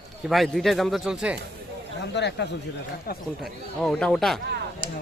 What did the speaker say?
কি ভাই, দুইটাই দাম তো চলছে? দাম দর একটা চলছে দাদা। কোনটা? ও, ওটা ওটা।